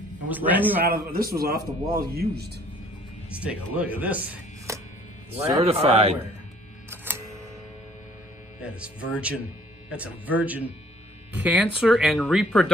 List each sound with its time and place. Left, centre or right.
0.3 s a man's voice: centre
0.8 s a man's voice: right
3.3 s speech: centre
5.3 s speech: right
8.5 s speech: centre